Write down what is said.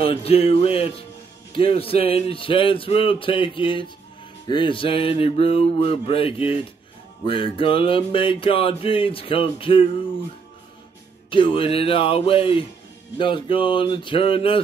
Gonna do it. Give us any chance, we'll take it. Give us any rule, we'll break it. We're gonna make our dreams come true. Doing it our way, nothing's gonna turn us.